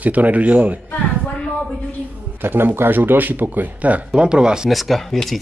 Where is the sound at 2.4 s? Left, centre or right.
Right.